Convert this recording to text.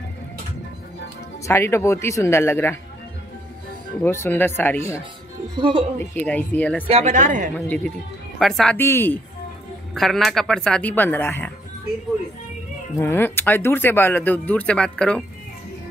साड़ी तो बहुत ही सुंदर लग रहा है, बहुत सुंदर साड़ी है। देखिए गाइस ये वाला क्या बना रहे हैं? मंजू दीदी प्रसादी, खरना का प्रसादी बन रहा है। और दूर से बात करो।